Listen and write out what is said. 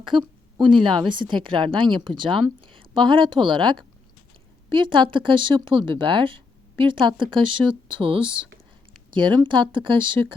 Bakıp un ilavesi tekrardan yapacağım. Baharat olarak 1 tatlı kaşığı pul biber, 1 tatlı kaşığı tuz, yarım tatlı kaşığı